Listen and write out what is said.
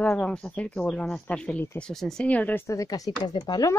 Vamos a hacer que vuelvan a estar felices. Os enseño el resto de casitas de paloma.